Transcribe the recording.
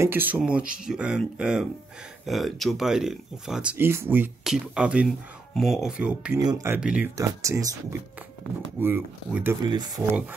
Thank you so much, Joe Biden. In fact, if we keep having more of your opinion, I believe that things will definitely fall.